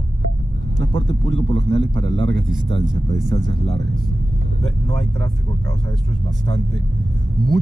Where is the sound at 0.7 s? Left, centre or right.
Left.